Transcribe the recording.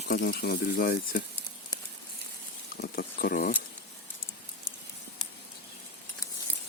Показано, що надрізається отак кора.